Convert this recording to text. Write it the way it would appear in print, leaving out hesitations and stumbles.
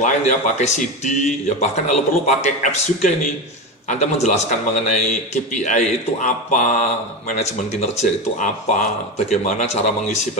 Lain ya, pakai CD, ya bahkan kalau perlu pakai apps juga ini. Anda menjelaskan mengenai KPI itu apa, manajemen kinerja itu apa, bagaimana cara mengisi.